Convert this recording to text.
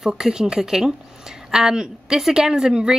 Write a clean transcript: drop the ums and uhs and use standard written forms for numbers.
For cooking. This again is a really